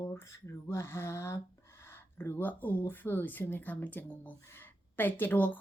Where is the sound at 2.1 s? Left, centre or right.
Left.